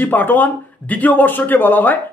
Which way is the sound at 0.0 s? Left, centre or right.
Left.